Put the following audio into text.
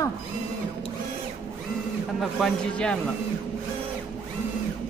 看到关机键了。